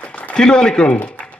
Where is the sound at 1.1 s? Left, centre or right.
Left.